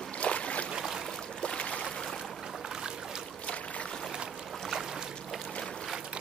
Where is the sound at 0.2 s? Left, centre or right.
Left.